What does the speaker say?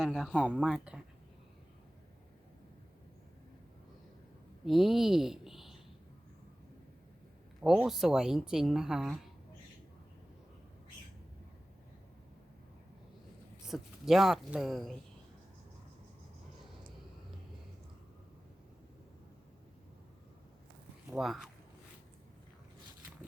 อนค่ะหอมมากค่ะ นี่ โอ้ สวยจริงๆนะคะ สุดยอดเลย ว้าว